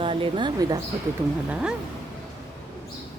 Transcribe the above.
आले ना, मी दाखवते तुम्हाला.